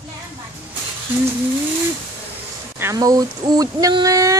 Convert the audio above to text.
អាមូអ៊ូចហ្នឹង។